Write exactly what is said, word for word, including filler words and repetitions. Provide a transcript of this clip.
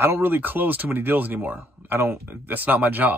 I don't really close too many deals anymore. I don't, that's not my job.